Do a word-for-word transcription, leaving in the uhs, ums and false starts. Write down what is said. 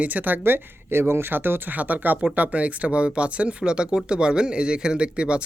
নিচে থাকবে এবং সাথে হচ্ছে হাতার কাপড়টা আপনারা এক্সট্রাভাবে পাচ্ছেন, ফুলাতা করতে পারবেন। এই যে এখানে দেখতেই পাচ্ছেন।